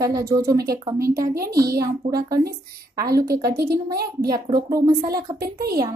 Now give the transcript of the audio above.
कल जो जो मूंखे कमेंट आ गया नी ये आउं पूरा करनीस। आलू के कढी गिनू मैं, ॿिया कहिड़ो कहिड़ो मसाला खपनि था ये।